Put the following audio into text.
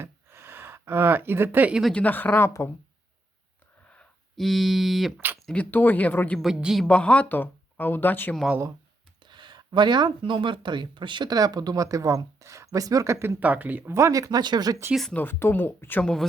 Ідете іноді нахрапом. І в итоге, вроде бы, дій багато, а удачі мало. Варіант номер 3. Про що треба подумати вам? Восьмерка пентаклей. Вам, як наче вже тісно в тому, в чому ви.